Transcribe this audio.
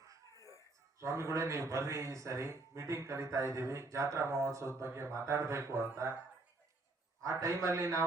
ಸ್ವಾಮಿಗಳೇ ನೀವು ಬರ್ರಿ, ಈ ಸರಿ ಮೀಟಿಂಗ್ ಕರೀತಾ ಇದ್ದೀವಿ, ಜಾತ್ರಾ ಮಹೋತ್ಸವದ ಬಗ್ಗೆ ಮಾತಾಡಬೇಕು ಅಂತ. ಆ ಟೈಮಲ್ಲಿ ನಾವು.